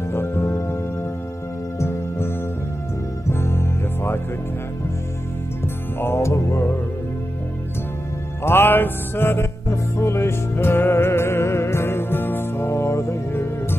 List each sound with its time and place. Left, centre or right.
0.1 s music: left
1.8 s music: left
5.9 s music: left
8.5 s music: left